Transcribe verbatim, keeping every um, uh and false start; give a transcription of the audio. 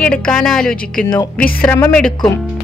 എടുക്കാനാലോചിക്കുന്നു. വിശ്രമമെടുക്കും.